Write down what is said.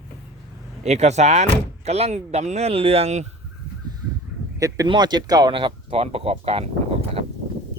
เอกสารกำลังดำเนินเรื่อง เฮ็ดเป็นหม้อ79นะครับ ถอนประกอบการออกนะครับ